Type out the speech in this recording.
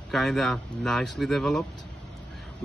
Kinda nicely developed.